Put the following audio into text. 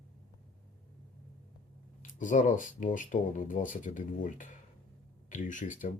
Зараз налаштовано 21 вольт 3,6.